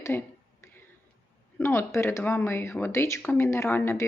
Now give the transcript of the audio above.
Ну, от перед вами водичка мінеральна.